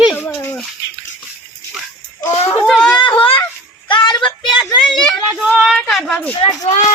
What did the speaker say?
ઓહો, કાર પેલા જોઈ લે. પેલા જો કાઢવાનું. પેલા જો.